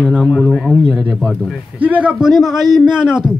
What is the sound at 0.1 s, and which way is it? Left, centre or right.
Speech, centre.